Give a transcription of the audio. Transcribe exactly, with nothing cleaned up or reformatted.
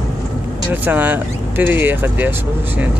Цана переехать деш.